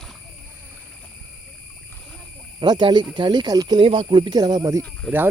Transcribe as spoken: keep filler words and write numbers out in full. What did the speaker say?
എടാ ചളി ചളി കളിക്കലേ, വാ കുളിപ്പിച്ചരാ, വാ മതി രാവിലെ.